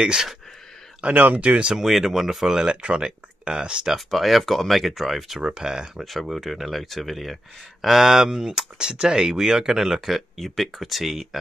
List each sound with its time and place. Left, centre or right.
0.0 s speech: centre
1.0 s speech: right
1.5 s speech: right
1.8 s speech: centre
2.7 s speech: right
4.1 s speech: centre
5.4 s speech: centre
6.0 s speech: centre